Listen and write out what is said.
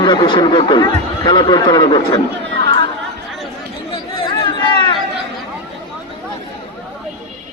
হোসেন বকুল খেলা পরিচালনা করছেন।